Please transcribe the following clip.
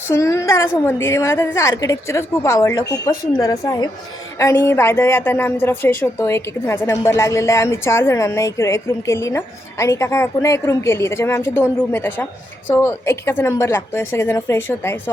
सुंदर असं मंदिर आहे. मला तर त्याचं आर्किटेक्चरच खूप आवडलं, खूपच सुंदर असं आहे. आणि bye the way, आता ना आम्ही जरा फ्रेश होतो. एक एक जणाचा नंबर लागलेला आहे. आम्ही चार जणांना एक एक रूम केली ना आणि काका काकूंना एक रूम केली, त्याच्यामुळे आमचे दोन रूम आहेत अशा. सो एकेकाचा नंबर लागतो आहे, सगळेजण फ्रेश होत आहे. सो.